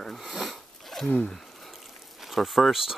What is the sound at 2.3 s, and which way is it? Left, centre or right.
Speech, centre.